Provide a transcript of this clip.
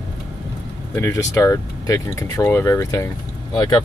Then you just start taking control of everything. Like up